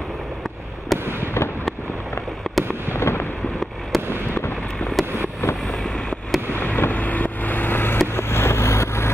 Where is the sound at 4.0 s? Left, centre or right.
Right.